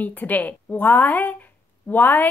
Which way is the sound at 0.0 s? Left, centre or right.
Left.